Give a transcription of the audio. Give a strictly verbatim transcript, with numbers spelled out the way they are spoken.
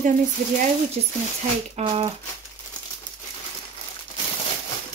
On this video, we're just going to take our